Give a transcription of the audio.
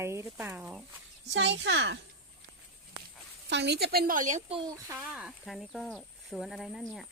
หรือเปล่า ใช่ค่ะ ฝั่งนี้จะเป็นบ่อเลี้ยงปูค่ะ ทางนี้ก็สวนอะไรนั่นเนี่ย